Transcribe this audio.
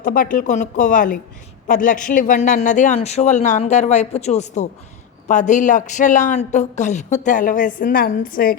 బట్టలు కొనుక్కోవాలి. 10 లక్షలు ఇవ్వండి అన్నది అంశు వాళ్ళ నాన్నగారి వైపు చూస్తూ. 10 లక్షలా అంటూ కళ్ళు తేలవేసింది అనసూయ.